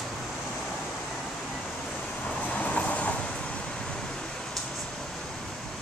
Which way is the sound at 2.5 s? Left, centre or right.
Left.